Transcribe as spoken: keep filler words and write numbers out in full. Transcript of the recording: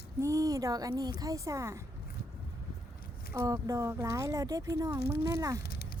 นี่ดอกอันนี้ไข่ซ่า ออกดอกหลายแล้วเด้พี่น้องมึงนั่นล่ะ